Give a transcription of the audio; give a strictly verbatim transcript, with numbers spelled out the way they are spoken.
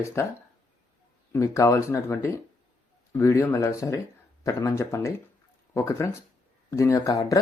ఇస్తా. మీకు కావాల్సినటువంటి వీడియో మళ్ళీ ఒకసారి పెట్టమని చెప్పండి. ఓకే ఫ్రెండ్స్, దీని యొక్క అడ్రస్.